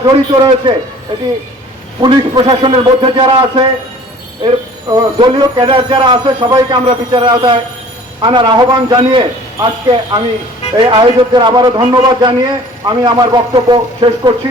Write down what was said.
জড়িত রয়েছে, এটি পুলিশ প্রশাসনের মধ্যে যারা আছে, এর দলীয় ক্যাডার যারা আছে, সবাইকে আমরা বিচারের আওতায় আনার আহ্বান জানিয়ে আজকে আমি এই আয়োজকদের আবারও ধন্যবাদ জানিয়ে আমি আমার বক্তব্য শেষ করছি।